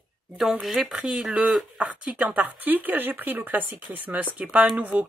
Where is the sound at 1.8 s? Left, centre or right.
Right.